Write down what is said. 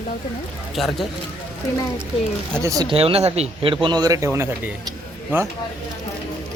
लावतो ना. चार्जर. ते नाही ते. अच्छा, ठेवण्यासाठी, हेडफोन वगैरे ठेवण्यासाठी आहे. हां.